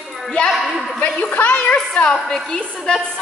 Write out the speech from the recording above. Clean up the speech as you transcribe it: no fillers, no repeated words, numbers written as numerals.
Yep, but you caught yourself, Vicky, so that's